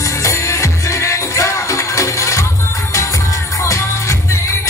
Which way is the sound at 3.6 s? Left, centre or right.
Left.